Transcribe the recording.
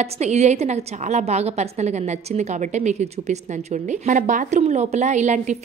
ఇదైతే నాకు చాలా బాగా పర్సనల్గా నచ్చింది కాబట్టి మీకు చూపిస్తున్నాను చూడండి. మన బాత్రూమ్ లోపల ఇలాంటి